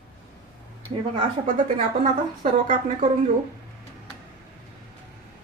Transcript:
हे बघा, अशा पद्धतीने आपण आता सर्व कापण्या करून घेऊ.